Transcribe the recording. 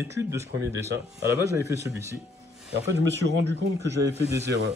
Étude de ce premier dessin. À la base, j'avais fait celui-ci. Et en fait, je me suis rendu compte que j'avais fait des erreurs.